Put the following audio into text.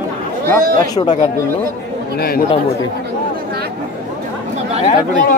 100 টাকার জন্য মোটামুটি। তারপরে।